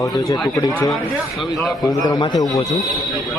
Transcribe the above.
છે, ટુકડી છે. હું મિત્રો માથે ઊભો છું.